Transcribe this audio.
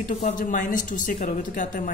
2 को आप जब -2 से करोगे तो क्या आता है?